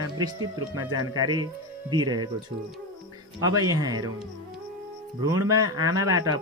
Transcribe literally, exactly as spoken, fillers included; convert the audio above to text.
विस्तृत रूपमा जानकारी दिइरहेको छु। अब यहाँ हेरौँ, भ्रूणमा आमाबाट।